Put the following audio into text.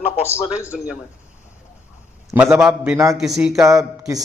Possible है इस दुनिया में? मतलब आप बिना किसी का किसी।